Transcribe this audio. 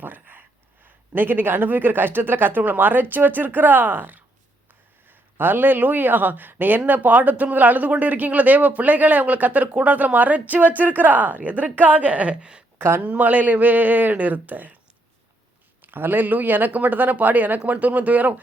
பாருங்க, இன்னைக்கு நீங்கள் அனுபவிக்கிற கஷ்டத்தில் கர்த்தர் உங்களை மறைச்சு வச்சிருக்கிறார். அல்லேலூயா. நீ என்ன பாடு துன்பத்தில் அழுது கொண்டு இருக்கீங்களோ தேவ பிள்ளைகளை, உங்களை கர்த்தர் கூடாரத்தில் மறைச்சு வச்சிருக்கிறார். எதற்காக? கண்மலையிலவே நிறுத்த. அல்லேலூயா. எனக்கு மட்டும் தானே பாடு, எனக்கு மட்டும் துன்பம் துயரம்.